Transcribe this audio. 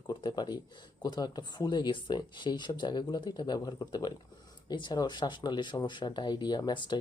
করতে পারি। কোথাও একটা ফুলে গেছে, সেই সব জায়গাগুলোতে এটা ব্যবহার করতে পারি। এছাড়াও শ্বাসনালীর সমস্যা, ডায়রিয়া, ম্যাস্টাইটিস।